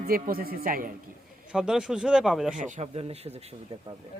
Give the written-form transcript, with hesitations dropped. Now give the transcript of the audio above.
যে প্রসেসে চাই আর কি। সব ধরনের সুযোগ সুবিধা পাবে দর্শক। হ্যাঁ, সব ধরনের সুযোগ সুবিধা পাবে।